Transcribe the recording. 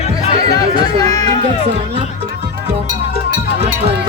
ยกสองครับยกสองครับ บอก รับก่อน